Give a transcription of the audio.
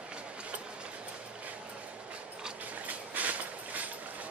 (no speech)